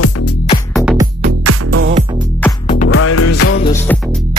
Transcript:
Riders on the storm.